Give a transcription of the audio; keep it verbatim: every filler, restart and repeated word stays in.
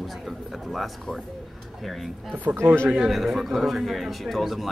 Was at the, at the last court hearing. The foreclosure hearing, Yeah, the right? foreclosure hearing. She told him.